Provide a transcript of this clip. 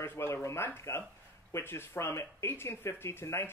Zarzuela Romantica, which is from 1850 to